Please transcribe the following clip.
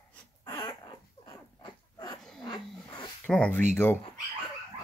Come on, Vigo.